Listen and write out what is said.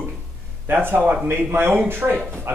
That's how I've made my own trail.